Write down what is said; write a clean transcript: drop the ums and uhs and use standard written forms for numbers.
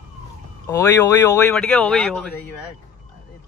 हो गई हो गई हो गई, मटके हो गई हो गई।